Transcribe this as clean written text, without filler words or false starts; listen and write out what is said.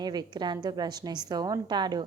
విక్రాంత్ ప్రశ్నిస్తూ ఉంటాడు.